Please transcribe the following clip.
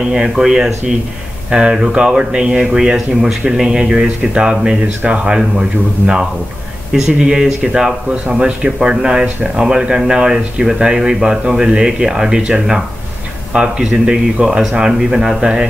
नहीं है, कोई ऐसी रुकावट नहीं है, कोई ऐसी मुश्किल नहीं है जो इस किताब में जिसका हल मौजूद ना हो। इसीलिए इस किताब को समझ के पढ़ना, इस पर अमल करना और इसकी बताई हुई बातों पर ले के आगे चलना आपकी ज़िंदगी को आसान भी बनाता है।